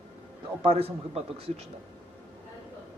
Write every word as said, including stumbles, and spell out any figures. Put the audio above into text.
Te opary są chyba toksyczne.